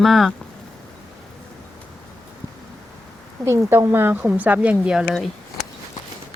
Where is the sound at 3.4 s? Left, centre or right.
Right.